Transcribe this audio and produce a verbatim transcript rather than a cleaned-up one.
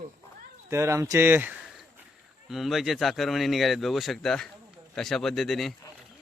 तर आमचे मुंबईचे चाकरमणी निघालेत, बघू शकता कशा पद्धतीने.